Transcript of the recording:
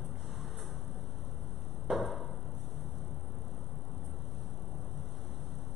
(no speech)